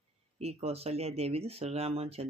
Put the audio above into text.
ಈ ಕೌಸಲ್ಯಾದೇವಿದು ಶ್ರೀರಾಮಚಂದ್ರ.